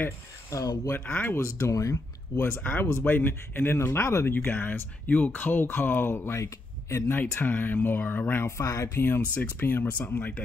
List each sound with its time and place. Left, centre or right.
0.5 s speech: left
1.0 s speech: centre
1.7 s speech: left
2.4 s speech: left
7.1 s speech: left